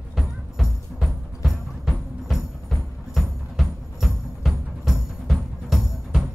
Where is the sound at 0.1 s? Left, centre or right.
Centre.